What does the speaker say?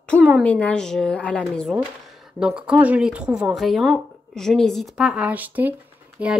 Tout mon ménage à la maison. Donc quand je les trouve en rayon, je n'hésite pas à acheter et à